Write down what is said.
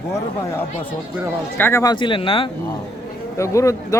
কাকা ফালছিলেন না? তো গরু।